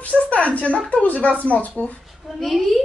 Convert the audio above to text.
Przestańcie, no kto używa smoczków? Vivi?